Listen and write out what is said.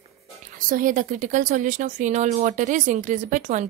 So here the critical solution of phenol water is increased by 20.